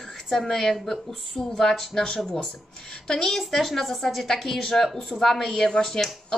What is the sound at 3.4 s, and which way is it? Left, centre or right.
A woman's voice, centre.